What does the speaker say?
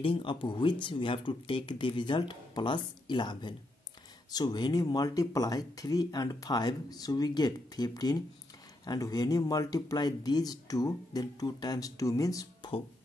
Adding of which we have to take the result plus 11. So when you multiply 3 and 5, so we get 15, and when you multiply these two, then 2 times 2 means 4.